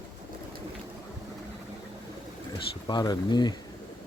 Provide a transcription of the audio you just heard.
Jeszcze parę dni.